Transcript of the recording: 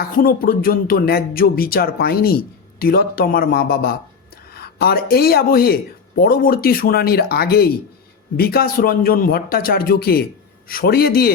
এখনও পর্যন্ত ন্যায্য বিচার পায়নি তিলোত্তমার মা বাবা। আর এই আবহে পরবর্তী শুনানির আগেই বিকাশ রঞ্জন ভট্টাচার্যকে সরিয়ে দিয়ে।